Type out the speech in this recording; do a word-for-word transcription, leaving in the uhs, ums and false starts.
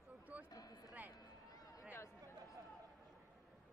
Your joystick is red. Red. It doesn't understand.